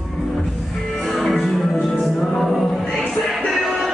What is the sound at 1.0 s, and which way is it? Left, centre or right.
Music, centre.